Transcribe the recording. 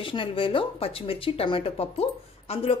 Traditional వేలో పచ్చిమిర్చి tomato పప్పు, అందులో.